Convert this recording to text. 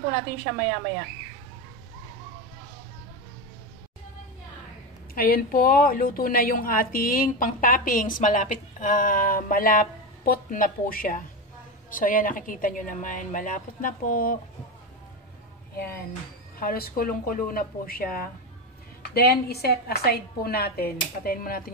Po natin siya maya-maya. Ayun po, luto na yung ating pang-toppings. Malapot na po siya. So, ayan, nakikita nyo naman. Malapot na po. Ayan. Halos kulong-kulo na po siya. Then, iset aside po natin. Patayin mo natin.